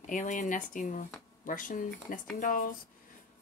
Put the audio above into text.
Alien nesting, Russian nesting dolls.